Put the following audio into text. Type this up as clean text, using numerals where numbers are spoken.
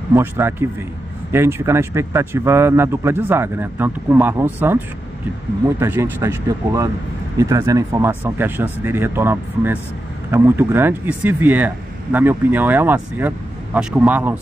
Mostrar que veio. E a gente fica na expectativa na dupla de zaga, né? Tanto com o Marlon Santos, que muita gente está especulando e trazendo a informação que a chance dele retornar para o Fluminense é muito grande. E se vier, na minha opinião, é um acerto. Acho que o Marlon